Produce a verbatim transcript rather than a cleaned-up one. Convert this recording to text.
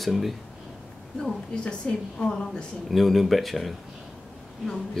Recently? No, it's the same, all along the same. New new batch, I mean. No.